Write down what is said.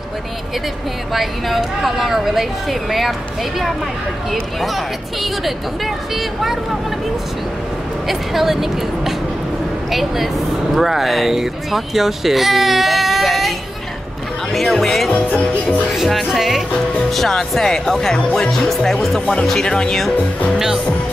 But then it depends, like, you know, how long a relationship. Maybe I might forgive you. You gonna continue to do that shit? Why do I want to be with you? It's hella niggas. A-list. Right. Talk your shit, bitch. Thank you, baby. I'm here with Shantae. Shantae. Okay, would you stay with someone who cheated on you? No.